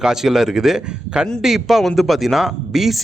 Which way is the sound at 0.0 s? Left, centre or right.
Centre.